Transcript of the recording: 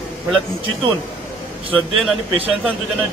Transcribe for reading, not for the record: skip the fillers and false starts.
म्हणल्यार चिंतून, श्रद्धेन आनी पेशन्सान तूं जेन्ना.